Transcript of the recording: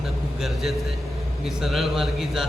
खूप गरजेचं आहे. मी सरळ मार्गी जात.